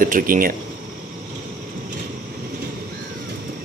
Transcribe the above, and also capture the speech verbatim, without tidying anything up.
இருக்கீங்க.